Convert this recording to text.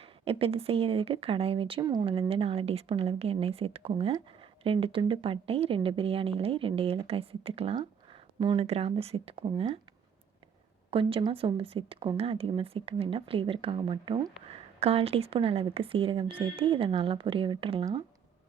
இப்போ இது செய்கிறதுக்கு கடாய் வச்சு 3லேருந்து 4 டீஸ்பூன் அளவுக்கு எண்ணெய் சேர்த்துக்கோங்க. 2 துண்டு பட்டை, 2 பிரியாணி இலை, 2 ஏலக்காய் சேர்த்துக்கலாம். 3 கிராம்பு சேர்த்துக்கோங்க. கொஞ்சமாக சோம்பு சேர்த்துக்கோங்க, அதிகமாக சேர்க்க வேண்டாம், ஃப்ளேவருக்காக மட்டும். 1/4 டீஸ்பூன் அளவுக்கு சீரகம் சேர்த்து இதை நல்லா பொரிய விட்டுறலாம்.